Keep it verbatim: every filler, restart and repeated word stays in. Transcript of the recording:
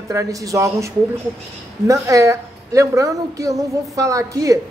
Entrar nesses órgãos públicos. Não, é, lembrando que eu não vou falar aqui.